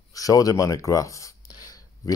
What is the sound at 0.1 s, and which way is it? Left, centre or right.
Speech, left.